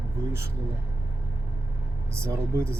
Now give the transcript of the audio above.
Вийшло заробити.